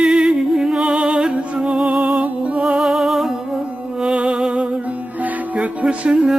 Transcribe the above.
Arzular götürsünler.